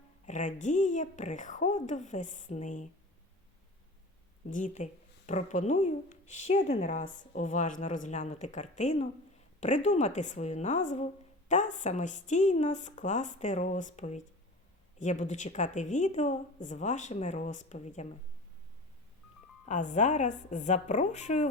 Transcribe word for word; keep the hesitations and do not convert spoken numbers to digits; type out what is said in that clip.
радіє приходу весни. Діти, пропоную ще один раз уважно розглянути картину, придумати свою назву та самостійно скласти розповідь. Я буду чекати відео з вашими розповідями. А зараз запрошую.